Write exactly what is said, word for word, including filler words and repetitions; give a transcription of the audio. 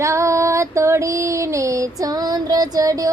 રાતડીને ચંદ્ર ચડ્યો.